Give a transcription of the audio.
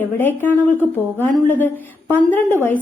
എവിടേക്കാണ് അവൾക്ക് പോകാനുള്ളത്? 12 വയസ്സ്.